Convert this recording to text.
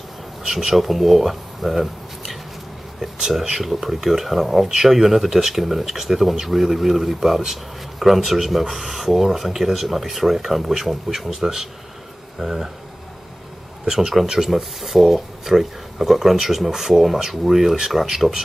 Some soap and water. It should look pretty good. And I'll show you another disc in a minute because the other one's really, really, really bad. It's Gran Turismo 4, I think it is. It might be 3. I can't remember which one. Which one's this? This one's Gran Turismo 4, 3. I've got Gran Turismo 4, and that's really scratched up.